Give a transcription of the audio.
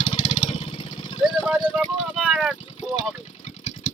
এই যে বাইরে যাবো, আবার আর দোয়া হবে।